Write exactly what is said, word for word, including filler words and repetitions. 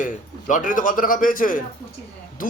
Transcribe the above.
লটারিতে কত টাকা পেয়েছেন? পঁচিশ হাজার। দু।